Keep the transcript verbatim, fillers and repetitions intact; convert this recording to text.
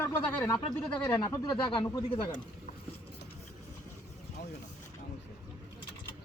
জায়গায় রেন, আপনার দুটো জায়গায় রেন, আপনার দুটো জায়গান, উপর দিকে জাগান।